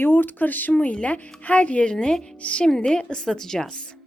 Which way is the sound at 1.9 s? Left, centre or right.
Left.